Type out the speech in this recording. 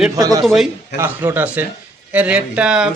রেটটা কত ভাই? আখরোট আছে। এর রেটটা।